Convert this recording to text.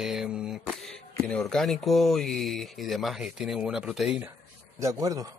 Tiene orgánico y demás, y tiene buena proteína. ¿De acuerdo?